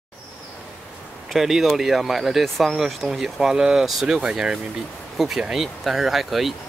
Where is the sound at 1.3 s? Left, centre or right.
Centre.